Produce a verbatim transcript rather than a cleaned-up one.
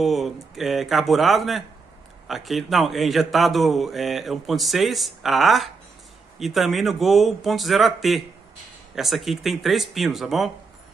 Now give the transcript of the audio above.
É, carburado, né? Aquele, não, é injetado é, é um ponto seis a ar e também no Gol um ponto zero A T. Essa aqui que tem três pinos, tá bom?